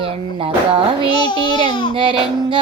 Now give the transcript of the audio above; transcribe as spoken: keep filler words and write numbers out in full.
ఎన్న కావేటి రంగరంగ.